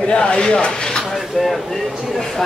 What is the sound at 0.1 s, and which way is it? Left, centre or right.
Speech, centre.